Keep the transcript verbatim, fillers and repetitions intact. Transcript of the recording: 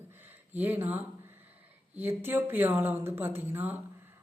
ஏன்னா எத்தியோப்பியாவில் வந்து பார்த்திங்கன்னா.